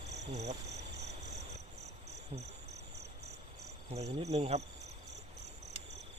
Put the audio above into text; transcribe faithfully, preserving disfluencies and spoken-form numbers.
นี่ครับ เหลืออีกนิดนึงครับ